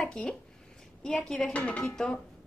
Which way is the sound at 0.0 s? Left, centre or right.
Centre.